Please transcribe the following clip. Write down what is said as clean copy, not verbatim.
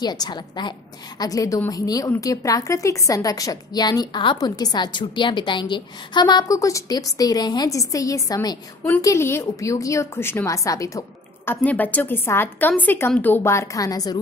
ही अच्छा लगता है। अगले 2 महीने उनके प्राकृतिक संरक्षक यानी आप उनके साथ छुट्टियां बिताएंगे। हम आपको कुछ टिप्स दे रहे हैं जिससे ये समय उनके लिए उपयोगी और खुशनुमा साबित हो। अपने बच्चों के साथ कम से कम 2 बार खाना जरूर।